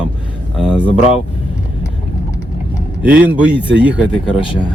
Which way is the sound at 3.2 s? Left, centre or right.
Centre.